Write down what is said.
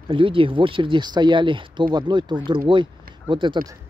Люди в очереди стояли то в одной, то в другой. Вот этот.